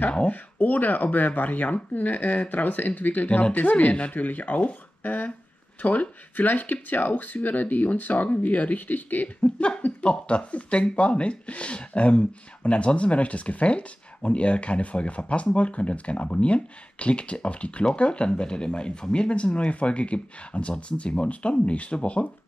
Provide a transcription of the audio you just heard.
Genau. Oder ob ihr Varianten daraus entwickelt habt. Das wäre natürlich auch toll. Vielleicht gibt es ja auch Syrer, die uns sagen, wie er richtig geht. Auch das ist denkbar, nicht? Und ansonsten, wenn euch das gefällt und ihr keine Folge verpassen wollt, könnt ihr uns gerne abonnieren. Klickt auf die Glocke, dann werdet ihr immer informiert, wenn es eine neue Folge gibt. Ansonsten sehen wir uns dann nächste Woche.